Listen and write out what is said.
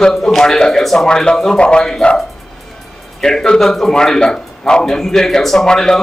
ಮಾಡಿಲ್ಲ, ಕೆಲಸ ಮಾಡಿಲ್ಲ ಅಂದ್ರೂ ಪರವಾಗಿಲ್ಲ, ಕೆಟ್ಟದ್ದಂತೂ ಮಾಡಿಲ್ಲ. ನಾವು ನೆಮ್ಮದಿಯ ಕೆಲಸ ಮಾಡಿಲ್ಲ.